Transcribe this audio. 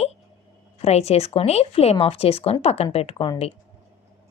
Fry చేసుకొని flame of చేసుకొని పక్కన పెట్టుకోండి.